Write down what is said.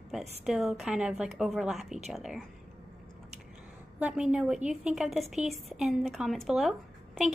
but still kind of like overlap each other. Let me know what you think of this piece in the comments below. Thank